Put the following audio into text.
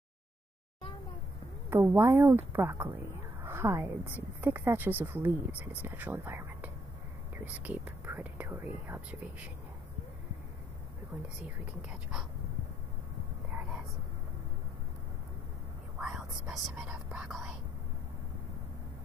The wild broccoli hides in thick thatches of leaves in its natural environment to escape predatory observation. We're going to see if we can catch. Oh, there it is. A wild specimen of broccoli.